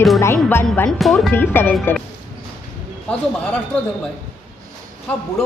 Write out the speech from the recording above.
09114377. हा जो महाराष्ट्र धर्म आहे हा बुडव.